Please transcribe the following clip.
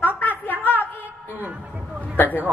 ต้องตัดเสียงออกอีก แต่เสียง